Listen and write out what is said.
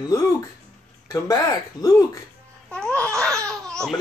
Luke, come back, Luke. I'm gonna